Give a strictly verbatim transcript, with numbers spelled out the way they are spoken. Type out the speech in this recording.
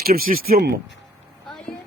Kimse istiyor mu? Hayır.